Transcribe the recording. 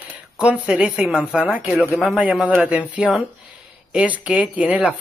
Con cereza y manzana, que lo que más me ha llamado la atención es que tiene la